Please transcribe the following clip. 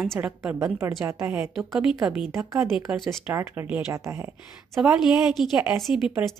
सड़क पर बंद पड़ जाता है तो कभी कभी धक्का देकर उसे स्टार्ट कर लिया जाता है। सवाल यह है कि क्या ऐसी भी परिस्थिति।